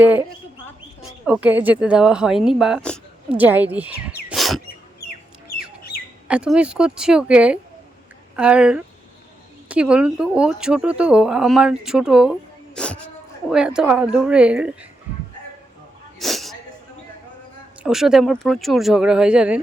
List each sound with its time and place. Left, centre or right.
0.0 s speech: centre
5.5 s bird: left
6.2 s speech: centre
16.1 s a sound: centre
17.8 s speech: centre